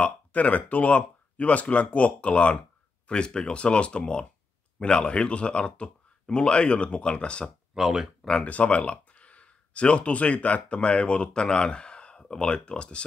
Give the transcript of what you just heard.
Tervetuloa Jyväskylän Kuokkalaan Frisbeegolf selostamoon. Minä olen Hiltusen Arttu ja mulla ei ole nyt mukana tässä Rauli Rändi Savella. Se johtuu siitä, että me ei voitu tänään valitettavasti.